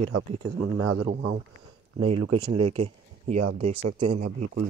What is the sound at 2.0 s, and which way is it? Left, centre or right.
Speech, right.